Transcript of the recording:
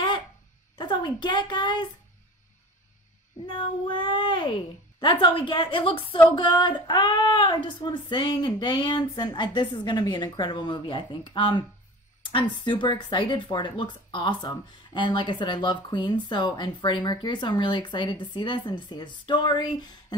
That's all we get, guys? No way. That's all we get. It looks so good. Ah, I just want to sing and dance. And this is going to be an incredible movie, I think. I'm super excited for it. It looks awesome. And like I said, I love Queen and Freddie Mercury, so I'm really excited to see this and to see his story. And